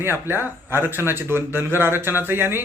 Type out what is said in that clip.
आपल्या आरक्षणाचे दोन धनगर आरक्षणाचंही आणि.